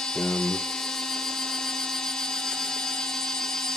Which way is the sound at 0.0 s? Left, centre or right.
Centre.